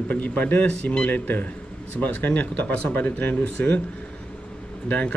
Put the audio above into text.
Pergi pada simulator. Sebab sekarang ni aku tak pasang pada transducer. Dan